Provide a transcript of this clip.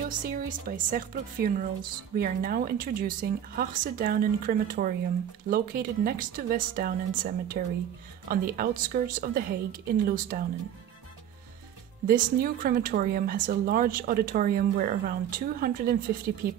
Series by Segbroek Funerals, we are now introducing Haagse Duinen Crematorium, located next to Westduinen Cemetery, on the outskirts of The Hague in Loosduinen. This new crematorium has a large auditorium where around 250 people